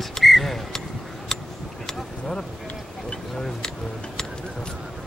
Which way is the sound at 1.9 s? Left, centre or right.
Centre.